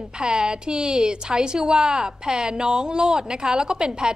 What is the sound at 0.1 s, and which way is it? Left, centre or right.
A woman's voice, right.